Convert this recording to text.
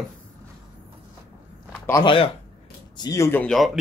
但係啊，只要用咗。